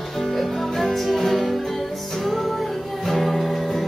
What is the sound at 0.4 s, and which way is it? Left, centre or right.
Music, centre.